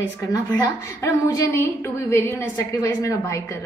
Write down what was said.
करना पड़ा। मतलब मुझे नहीं, to be very honest, sacrifice मेरा भाई कर रहा है।